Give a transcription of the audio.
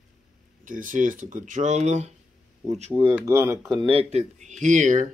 This is the controller, which we're gonna connect it here.